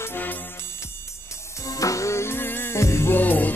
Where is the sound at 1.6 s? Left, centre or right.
Left.